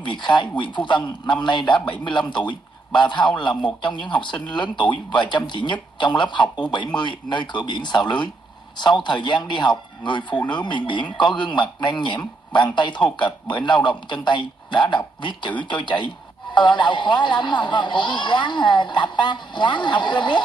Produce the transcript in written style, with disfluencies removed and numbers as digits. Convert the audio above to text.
Việt Khái, huyện Phú Tân, năm nay đã 75 tuổi. Bà Thao là một trong những học sinh lớn tuổi và chăm chỉ nhất trong lớp học U70 nơi cửa biển Xào Lưới. Sau thời gian đi học, người phụ nữ miền biển có gương mặt đen nhẽm, bàn tay thô kệch bởi lao động chân tay, đã đọc viết chữ trôi chảy. Ban đầu khó lắm, con cũng ráng tập, ráng học cho biết.